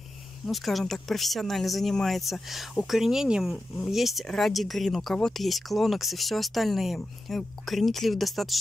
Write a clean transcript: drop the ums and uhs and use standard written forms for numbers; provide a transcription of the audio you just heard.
Ну, скажем так, профессионально занимается укоренением, есть Ради Грин, у кого-то есть Клонекс и все остальные. Укоренителей достаточно.